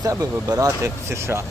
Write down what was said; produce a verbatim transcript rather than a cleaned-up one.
Себе вибирати С Ш А.